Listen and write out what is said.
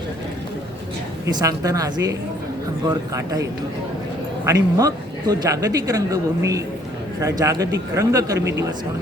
हे सांगताना आजही अंगावर काटा येतो. आणि मग तो जागतिक रंगभूमी, जागतिक रंगकर्मी दिवस म्हणून.